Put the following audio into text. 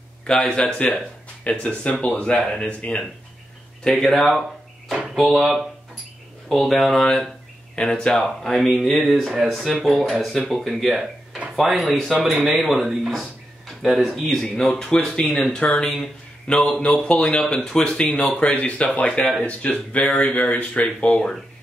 Guys, that's it. It's as simple as that, and it's in. Take it out, pull up, pull down on it, and it's out. I mean, it is as simple as simple can get. Finally, somebody made one of these that is easy. No twisting and turning, no pulling up and twisting, no crazy stuff like that. It's just very, very straightforward.